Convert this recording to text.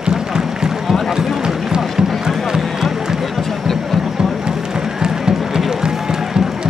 142、3。